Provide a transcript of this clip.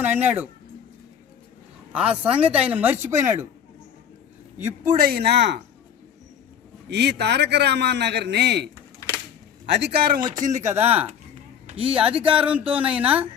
అన్నాడు. ఆ సంగతి ఆయన మర్చిపోయినాడు. ఇప్పుడైనా ఈ తారక రామానగర్ని అధికారం వచ్చింది కదా, ఈ అధికారంతోనైనా.